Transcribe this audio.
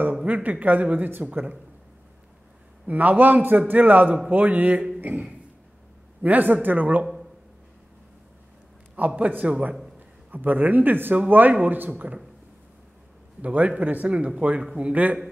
வீட்டுக்கு அதிபதி சுக்கிரன். நவாம்சத்தில் அது போய் மேசத்தில் விழும். அப்போ செவ்வாய். அப்போ 2 செவ்வாய் ஒரு சுக்கிரன். இந்த வைப்ரேஷன் இந்த கோயிலுக்கு உண்டு.